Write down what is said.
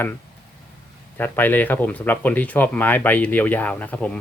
จัดไปเลยครับผมสำหรับคนที่ชอบไม้ใบเรียวยาวนะครับผม